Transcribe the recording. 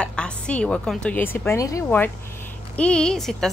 Así, Welcome to JCPenney Reward. Y si estás